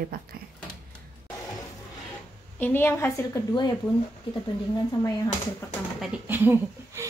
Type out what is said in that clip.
Pakai. Ini yang hasil kedua ya bun, kita bandingkan sama yang hasil pertama tadi.